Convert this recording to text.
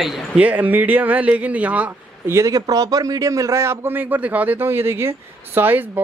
ये मीडियम है, लेकिन यहाँ ये देखिए प्रॉपर मीडियम मिल रहा है आपको। मैं एक बार दिखा देता हूँ, ये देखिए साइज।